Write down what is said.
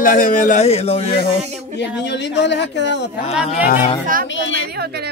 La de vela ahí, lo viejo. Y el niño lindo les ha quedado atrás. También el sapo me dijo que le